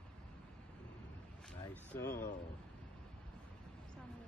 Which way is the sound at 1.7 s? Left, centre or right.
Centre.